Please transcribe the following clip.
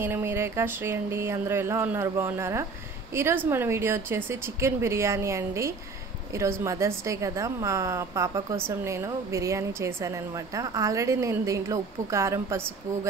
నేను మీ రేఖాశ్రీ అండి. అందరూ ఎలా ఉన్నారు? బాగున్నారా? ఈరోజు మన వీడియో వచ్చేసి చికెన్ బిర్యానీ అండి. ఈరోజు మదర్స్ డే కదా, మా పాప కోసం నేను బిర్యానీ చేశానమాట. ఆల్రెడీ నేను దీంట్లో ఉప్పు, కారం, పసుపు,